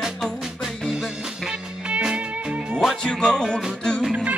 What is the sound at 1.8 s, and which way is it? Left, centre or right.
Music, right.